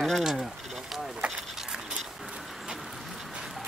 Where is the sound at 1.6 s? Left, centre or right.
Centre.